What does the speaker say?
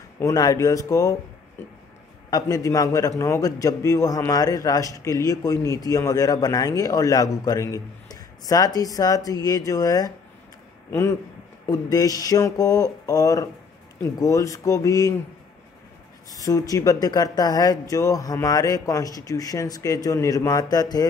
उन आइडियल्स को अपने दिमाग में रखना होगा जब भी वो हमारे राष्ट्र के लिए कोई नीतियाँ वगैरह बनाएंगे और लागू करेंगे। साथ ही साथ ये जो है उन उद्देश्यों को और गोल्स को भी सूचीबद्ध करता है जो हमारे कॉन्स्टिट्यूशंस के जो निर्माता थे।